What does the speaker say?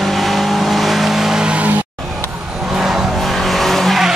(no speech)